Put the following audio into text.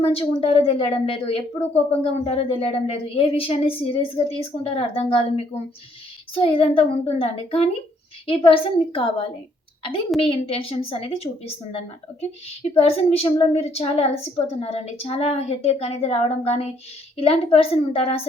మంచిగా ఉంటారో తెలియడం లేదు. ఎప్పుడు కోపంగా ఉంటారో తెలియడం లేదు. ఏ విషయాన్ని సీరియస్గా తీసుకుంటారో అర్థం కాదు మీకు. సో, ఇదంతా ఉంటుందండి. కానీ ఈ పర్సన్ మీకు కావాలి. అది మీ ఇంటెన్షన్స్ అనేది చూపిస్తుందన్నమాట. ఓకే. ఈ పర్సన్ విషయంలో మీరు చాలా అలసిపోతున్నారండి. చాలా హెడేక్ అనేది రావడం గానీ, ఇలాంటి పర్సన్ ఉంటారా? అసలు?